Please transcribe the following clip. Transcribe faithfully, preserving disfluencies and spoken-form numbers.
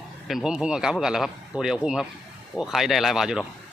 เป็นผมผมก็กลับเหมือนกันแหล้วครับ ตัวเดียวคุ้มครับ โอ้ขายได้หลายบาทอยู่ดอก